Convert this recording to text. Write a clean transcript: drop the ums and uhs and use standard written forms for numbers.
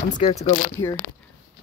I'm scared to go up here.